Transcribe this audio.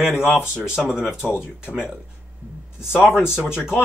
Commanding officers, some of them have told you. The sovereign, so what you're calling